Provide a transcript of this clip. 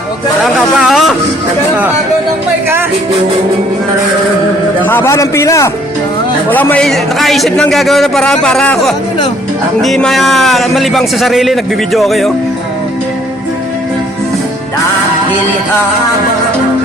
Saan ka pa, oh? Bago ng mic ha. Haba ng pila. Wala may nakaisip ng gagawin na paraan para ako. Hindi malibang sa sarili, nagbibideo kayo. Dahil habang.